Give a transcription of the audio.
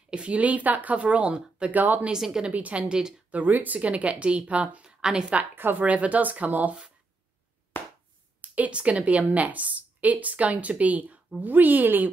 If you leave that cover on, the garden isn't going to be tended, the roots are going to get deeper, and if that cover ever does come off, it's going to be a mess. It's going to be really,